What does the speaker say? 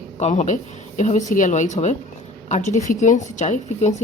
কম হবে, এভাবে serial wise হবে। আর যদি ফ্রিকোয়েন্সি চাই, ফ্রিকোয়েন্সি।